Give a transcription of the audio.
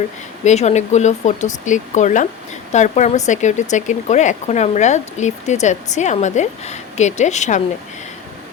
বেশ অনেকগুলো photos click করলাম। তারপর আমরা security check in করে এখন আমরা লিফটে যাচ্ছি আমাদের গেটের সামনে।